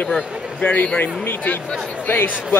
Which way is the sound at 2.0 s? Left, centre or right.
Left.